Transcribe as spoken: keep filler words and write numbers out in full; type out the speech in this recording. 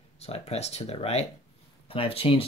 So I press to the right, and I've changed.